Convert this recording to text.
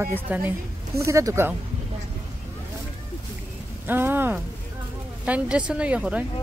পাকিস্তানি। তুমি কিতা তুকাও? তাইন ড্রেস ইয়ে করইন।